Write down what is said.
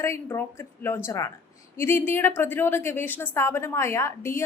Rocket ലോഞ്ചറാണ്. ഇത് ഇന്ത്യയുടെ പ്രതിരോധ ഗവേഷണ സ്ഥാപനമായ